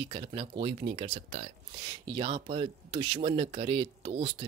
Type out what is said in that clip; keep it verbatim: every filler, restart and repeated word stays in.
कल्पना कोई भी नहीं कर सकता है। यहाँ पर दुश्मन न करे दोस्त।